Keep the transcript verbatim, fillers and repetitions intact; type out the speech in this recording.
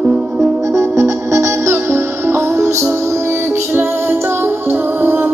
Omzum yükle doldu.